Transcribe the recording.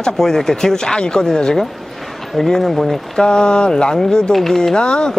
살짝 보여드릴게요. 뒤로 쫙 있거든요, 지금. 여기는 보니까 랑그독이나